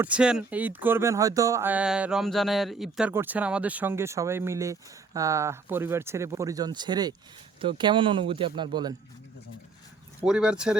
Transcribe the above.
করছেন, ঈদ করবেন হয়তো, রমজানের ইফতার করছেন আমাদের সঙ্গে সবাই মিলে, পরিবার ছেড়ে পরিজন ছেড়ে, তো কেমন অনুভূতি আপনার বলেন? পরিবার ছেড়ে।